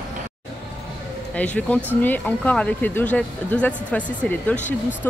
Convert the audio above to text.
Allez, je vais continuer encore avec les dosettes. Cette fois-ci, c'est les Dolce Gusto.